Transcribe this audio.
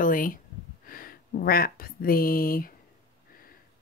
Wrap the